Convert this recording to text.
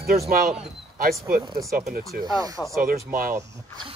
There's mild. I split this up into two. Oh, So there's mild.